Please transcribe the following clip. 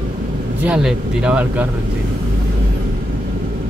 Ya le tiraba el carro encima.